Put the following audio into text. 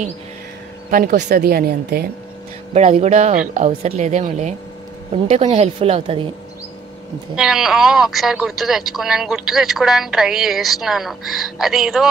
పనికొస్తుంది అని అంతే. బట్ అది కూడా అవసరం లేదేమోలే, ఉంటే కొంచెం హెల్ప్ఫుల్ అవుతుంది అంతే. నేను ఒకసారి గుర్తు తెచ్చుకున్నాను, గుర్తు తెచ్చుకోవడానికి ట్రై చేస్తున్నాను. అది ఏదో.